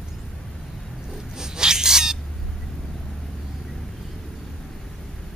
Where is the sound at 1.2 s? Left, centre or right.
Centre.